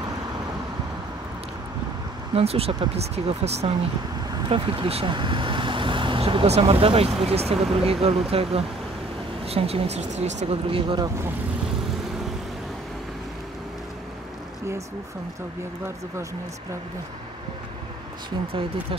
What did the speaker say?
Nuncjusza papieskiego w Estonii, Profiklisia, żeby go zamordować 22 lutego 1942 roku. Jezu, ufam Tobie, jak bardzo ważna jest prawda. Święta Edyta.